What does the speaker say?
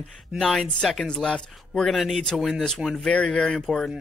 9 seconds left. We're going to need to win this one. Very, very important.